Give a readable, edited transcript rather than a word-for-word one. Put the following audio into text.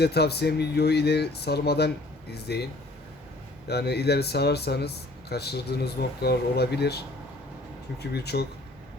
Size tavsiyem videoyu ileri sarmadan izleyin. Yani ileri sararsanız kaçırdığınız noktalar olabilir. Çünkü birçok